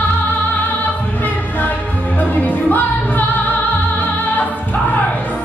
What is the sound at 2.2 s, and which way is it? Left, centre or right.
Music, left.